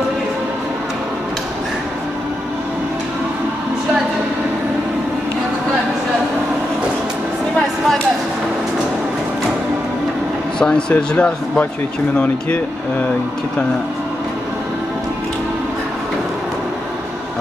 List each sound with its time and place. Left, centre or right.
10.6 s speech: centre